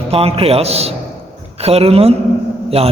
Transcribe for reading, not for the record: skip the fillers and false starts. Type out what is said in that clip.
Pankreas karının yani